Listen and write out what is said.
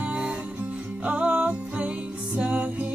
All things so.